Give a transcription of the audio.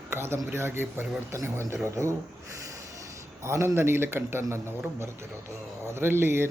ಕಾದಂಬರಿಯಾಗಿ ಪರಿವರ್ತನೆ ಹೊಂದಿರೋದು. ಆನಂದ ನೀಲಕಂಠನ್ ಅನ್ನೋರು ಬರೆದಿರೋದು. ಅದರಲ್ಲಿ.